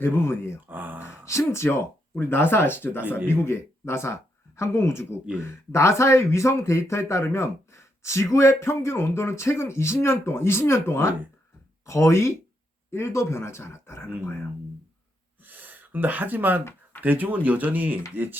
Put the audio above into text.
대부분이에요. 아. 심지어 우리 나사 아시죠? 나사. 예, 예. 미국의 나사 항공우주국. 예. 나사의 위성 데이터에 따르면 지구의 평균 온도는 최근 20년 동안 거의 1도 변하지 않았다라는 거예요. 근데 하지만 대중은 여전히 이제